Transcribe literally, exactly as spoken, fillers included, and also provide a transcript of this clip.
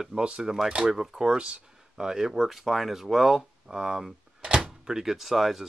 Mostly the microwave, of course. Uh, it works fine as well. Um, pretty good size as